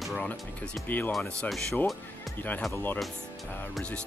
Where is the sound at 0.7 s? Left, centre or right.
Left.